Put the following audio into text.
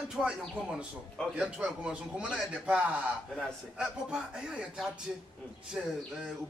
Yɛntoa yɛn nkɔmmɔ no so. Yɛntoa yɛn nkɔmmɔ no so. Nkɔmmɔ no ayɛ dɛ paa. Papa, ɛyɛ a yɛtaa te sɛ.